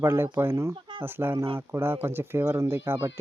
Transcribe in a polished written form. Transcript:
నిలబడలేకపోయాను. అసలు నాకు కూడా కొంచెం ఫీవర్ ఉంది కాబట్టి.